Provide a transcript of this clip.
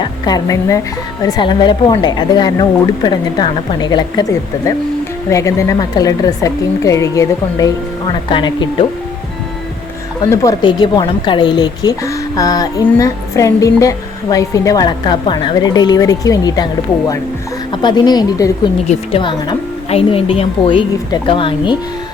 കാരണം ഇന്ന് ഒരു സ്ഥലം വരെ പോകണ്ടേ, അത് കാരണം ഓടിപ്പിടഞ്ഞിട്ടാണ് പണികളൊക്കെ തീർത്തത്. വേഗം തന്നെ മക്കളുടെ ഡ്രസ്സൊക്കെയും കഴുകിയത് കൊണ്ടുപോയി ഉണക്കാനൊക്കെ ഇട്ടു. ഒന്ന് പുറത്തേക്ക് പോകണം കടയിലേക്ക്. ഇന്ന് ഫ്രണ്ടിന്റെ വൈഫിന്റെ വളക്കാപ്പാണ്. അവർ ഡെലിവറിക്ക് വേണ്ടിയിട്ട് അങ്ങോട്ട് പോവുകയാണ്. അപ്പോൾ അതിന് വേണ്ടിയിട്ടൊരു കുഞ്ഞ് ഗിഫ്റ്റ് വാങ്ങണം. അതിന് വേണ്ടി ഞാൻ പോയി ഗിഫ്റ്റൊക്കെ വാങ്ങി.